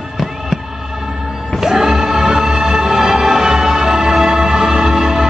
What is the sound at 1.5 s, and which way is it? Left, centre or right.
Music, centre.